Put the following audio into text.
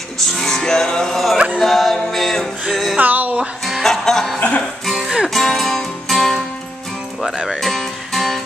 And she's got a heart like Memphis. Oh. Whatever.